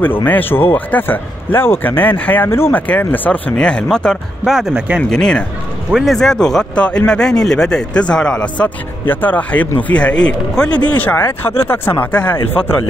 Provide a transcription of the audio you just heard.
بالقماش وهو اختفى، لا وكمان هيعملوه مكان لصرف مياه المطر بعد ما كان جنينة. واللي زاد وغطى المباني اللي بدأت تظهر على السطح، يا ترى هيبنوا فيها إيه؟ كل دي إشاعات حضرتك سمعتها الفترة اللي